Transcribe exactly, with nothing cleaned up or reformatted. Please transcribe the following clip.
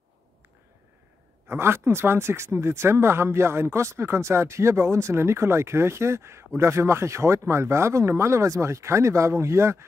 Am achtundzwanzigsten Dezember haben wir ein Gospelkonzert hier bei uns in der Nikolaikirche und dafür mache ich heute mal Werbung. Normalerweise mache ich keine Werbung hier.